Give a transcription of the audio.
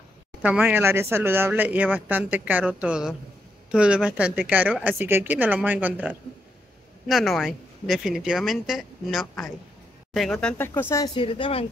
Estamos en el área saludable y es bastante caro todo. Todo es bastante caro, así que aquí no lo vamos a encontrar. No, no hay. Definitivamente no hay. Tengo tantas cosas a decir de Bangkok.